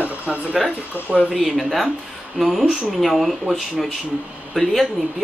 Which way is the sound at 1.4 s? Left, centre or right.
Centre.